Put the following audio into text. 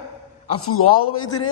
I flew all the way to the